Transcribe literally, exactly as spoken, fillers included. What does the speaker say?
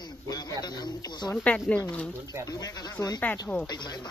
ศูนย์แปดหนึ่ง ศูนย์แปดหก ศูนย์แปดหก